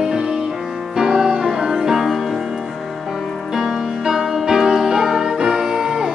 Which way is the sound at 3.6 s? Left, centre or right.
Centre.